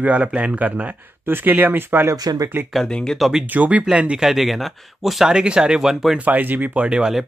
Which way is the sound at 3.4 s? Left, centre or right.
Right.